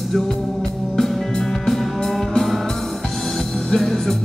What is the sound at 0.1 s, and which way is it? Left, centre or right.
Music, centre.